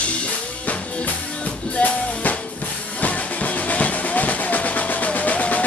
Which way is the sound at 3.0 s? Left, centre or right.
Left.